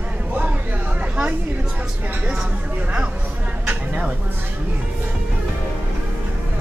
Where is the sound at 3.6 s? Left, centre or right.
Right.